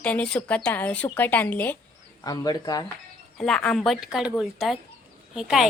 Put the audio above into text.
त्याने सुकट आणले. आंबट काढ. ह्याला आंबट काड बोलतात. हे काय?